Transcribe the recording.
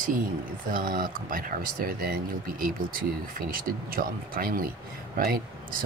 The combine harvester, then you'll be able to finish the job timely, right?